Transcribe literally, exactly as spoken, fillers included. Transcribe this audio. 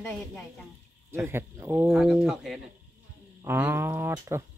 ได้เห็ดใหญ่จัง จักเห็ดโอ้ เท่าแขนเนี่ย อ๋อโถ่